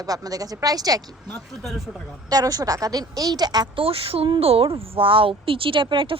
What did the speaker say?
আপনাদের কাছে। প্রাইসটা কি? মাত্র 1300 টাকা। 1300 টাকা। দেন এইটা এত সুন্দর, ওয়াও, পিচি টাইপের একটা।